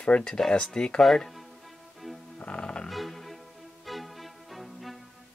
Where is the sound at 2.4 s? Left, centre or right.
Left.